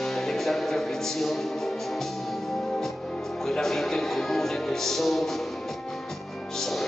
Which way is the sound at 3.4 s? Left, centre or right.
Centre.